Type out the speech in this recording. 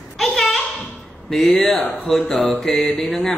អីគេ នេះឃើញតើគេនេះហ្នឹងណា។